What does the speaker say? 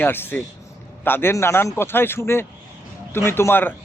আসছে, তাদের নানান কথাই শুনে তুমি তোমার।